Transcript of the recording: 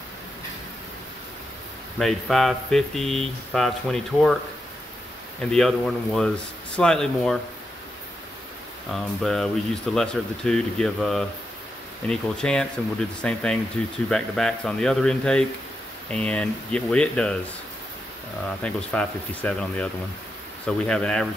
Made 550, 520 torque, and the other one was slightly more, but we used the lesser of the two to give an equal chance, and we'll do the same thing, do two back-to-backs on the other intake and get what it does. I think it was 557 on the other one. So we have an average.